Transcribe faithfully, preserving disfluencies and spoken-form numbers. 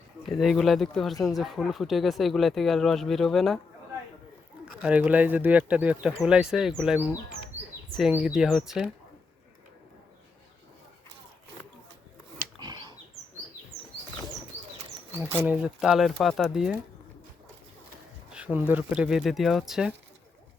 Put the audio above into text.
এই যে এইগুলাই দেখতে পাচ্ছেন যে ফুল ফুটে গেছে, এগুলাই থেকে আর রস বেরোবে না। আর এগুলাই যে দুই একটা দুই একটা ফুল আইছে, এগুলাই চেঙ্গি দেওয়া হচ্ছে। এখন এই যে তালের পাতা দিয়ে সুন্দর করে বেঁধে দেওয়া হচ্ছে।